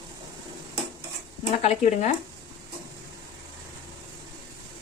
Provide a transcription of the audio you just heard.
நல்லா கலக்கி விடுங்க.